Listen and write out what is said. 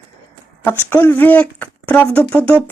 Aczkolwiek prawdopodobnie.